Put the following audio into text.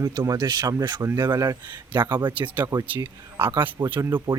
আমি তোমাদের সামনে সন্ধেবেলার দেখাবার চেষ্টা করছি। আকাশ প্রচণ্ড।